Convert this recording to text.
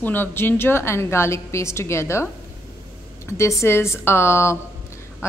Of ginger and garlic paste together. This is a